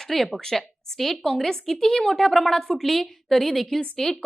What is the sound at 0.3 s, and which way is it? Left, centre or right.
A woman's voice, centre.